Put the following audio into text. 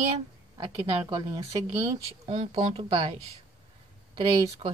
Aqui na argolinha seguinte, um ponto baixo, 3